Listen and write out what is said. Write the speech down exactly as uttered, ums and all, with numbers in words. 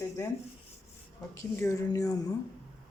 Dedim. Bakayım görünüyor mu?